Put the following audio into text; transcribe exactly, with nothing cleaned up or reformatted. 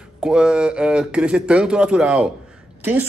uh, uh, crescer tanto natural. Quem